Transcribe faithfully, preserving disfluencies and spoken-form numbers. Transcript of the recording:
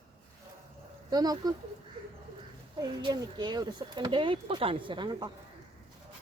ഇത് നോക്ക്. അയ്യോ, നിൽക്കേ ഒരു സെക്കൻഡ്, ഇപ്പൊ കാണിച്ചു തരാം കേട്ടോ.